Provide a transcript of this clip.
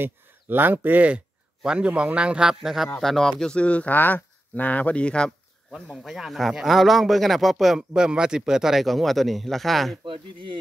หลังเป ขวัญอยู่หม่องนั่งทับนะครับ ครับ ตาหนอกอยู่ซื่อขาหนาพอดีครับ ขวัญหม่องพญานาค ครับ แท้ เอาลองเบิ่งกันนะพ่อเบิ่มว่าสิเปิดเท่าใดก่อนงัวตัวนี้ ราคา เปิดอยู่ที